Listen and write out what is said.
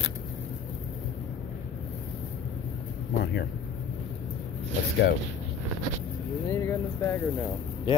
Come on here. Let's go. You need to go in this bag or no? Yeah.